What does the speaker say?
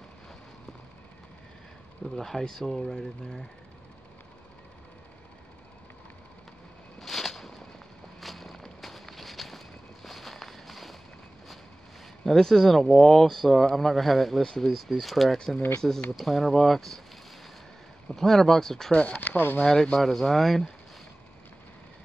A little bit of high soil right in there. Now this isn't a wall, so I'm not going to have that list of these cracks in this. This is a planter box. The planter box are problematic by design.